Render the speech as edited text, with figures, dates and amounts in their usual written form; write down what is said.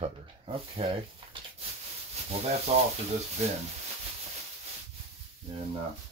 Cutter. Okay. Well, that's all for this bin. And